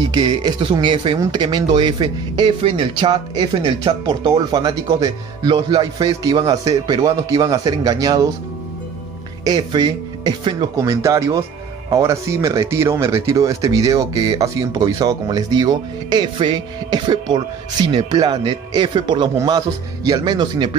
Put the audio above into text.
Que esto es un F, un tremendo F, F en el chat, F en el chat por todos los fanáticos de los Live Fest que iban a ser peruanos, que iban a ser engañados. F, F en los comentarios. Ahora sí me retiro de este video que ha sido improvisado, como les digo. F, F por Cineplanet, F por los momazos y al menos Cineplanet.